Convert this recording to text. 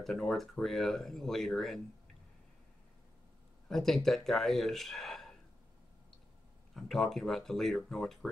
The North Korea leader, and I think that guy is, I'm talking about the leader of North Korea.